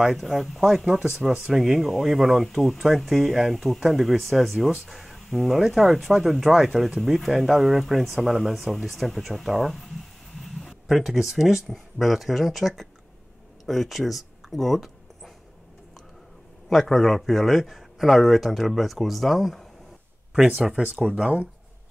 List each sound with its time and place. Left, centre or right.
0.0 s speech: centre
13.7 s a sound: centre
16.6 s speech: centre
20.8 s speech: right